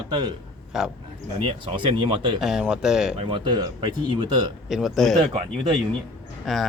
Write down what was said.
เตอร์ ครับ เดี๋ยวนี้สองเส้นนี้มอเตอร์ เออมอเตอร์ ไปมอเตอร์ไปที่อินเวอร์เตอร์ อินเวอร์เตอร์ อินเวอร์เตอร์ก่อนอินเวอร์เตอร์อยู่นี่ อ่า